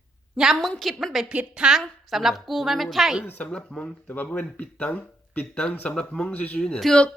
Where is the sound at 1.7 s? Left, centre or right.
Centre.